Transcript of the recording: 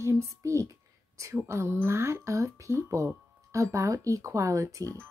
Him speak to a lot of people about equality.